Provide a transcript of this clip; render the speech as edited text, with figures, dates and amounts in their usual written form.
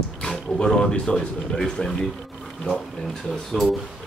And overall, this dog is a very friendly dog, and so.